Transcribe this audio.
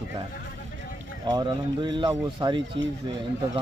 चुका है और अल्हम्दुलिल्लाह वो सारी चीज़ इंतज़ाम।